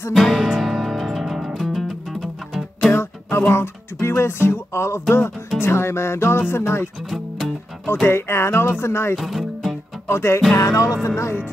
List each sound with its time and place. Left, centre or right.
0.1 s music: centre
2.9 s music: left
7.1 s music: centre
8.1 s music: left
9.1 s music: centre
10.0 s music: left
10.5 s music: left
11.1 s speech: left